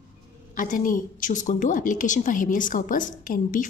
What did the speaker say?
అతన్ని చూసుకుంటూ application for habeas corpus can be.